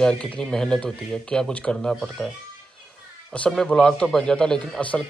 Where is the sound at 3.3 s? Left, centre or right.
Centre.